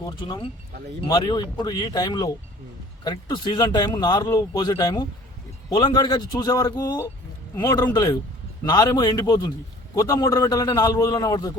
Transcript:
కోరుచున్నాము. మరియు ఇప్పుడు ఈ టైంలో correct season time, నార్లు పోసే టైము, పొలం కాడికి వచ్చి చూసే వరకు మోటార్ ఉంటలేదు, నారేమో ఎండిపోతుంది. కొత్త మోటార్ పెట్టాలంటే 4 రోజులన్నా పడుతుంది.